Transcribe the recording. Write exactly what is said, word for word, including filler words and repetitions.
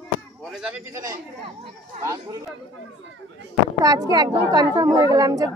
তো আজকে একদম কনফার্ম হয়ে গেলাম যে।